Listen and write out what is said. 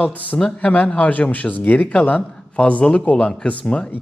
6'sını hemen harcamışız. Geri kalan fazlalık olan kısmı.